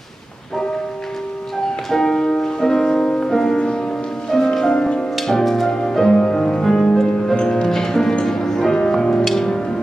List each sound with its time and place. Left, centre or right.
1.9 s music: centre
5.2 s music: centre
5.7 s music: centre
9.2 s music: centre